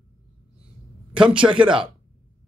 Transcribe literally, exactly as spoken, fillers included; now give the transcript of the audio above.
Come check it out.